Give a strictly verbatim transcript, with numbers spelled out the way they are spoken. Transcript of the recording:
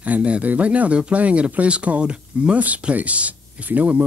And uh, they, right now they're playing at a place called Murph's Place. If you know where Murph's